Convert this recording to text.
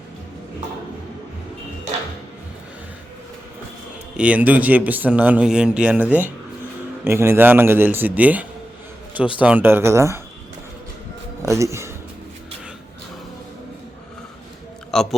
ఎందుకు చేపిస్తున్నాను ఏంటి అన్నది మీకు నిదానంగా తెలిసిద్ది, చూస్తూ ఉంటారు కదా. అది.